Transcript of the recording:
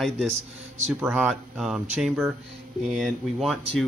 This super hot chamber, and we want to